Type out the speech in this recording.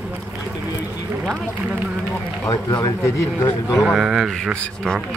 Avec le Teddy, le Je sais pas.